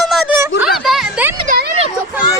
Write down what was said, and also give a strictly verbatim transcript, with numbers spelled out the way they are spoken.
Olmadı. Ama ben, ben müdahale topu.